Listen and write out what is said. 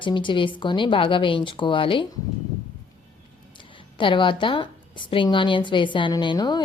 పచ్చిమిర్చి వేసుకొని బాగా వేయించుకోవాలి. తర్వాత స్ప్రింగ్ ఆనియన్స్ వేసాను నేను.